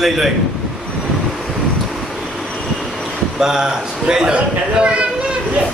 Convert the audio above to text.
લઈ લો એક. બસ, લઈ લો.